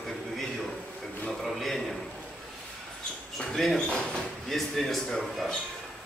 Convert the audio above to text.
Как бы видел, как бы направление, что тренер, есть тренерская рука.